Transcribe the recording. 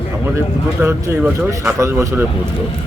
আমাদের পুজোটা হচ্ছে এই বছর 27 বছরে পড়লো।